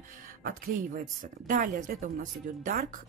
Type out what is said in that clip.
отклеивается. Далее это у нас идет Dark.